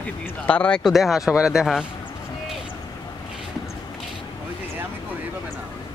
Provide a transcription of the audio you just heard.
তারা একটু দেখা, সবাই দেখা।